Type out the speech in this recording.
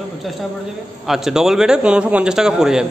50 টাকা পড়ে যাবে। আচ্ছা, ডবল বেডে 1550 টাকা পড়ে যাবে।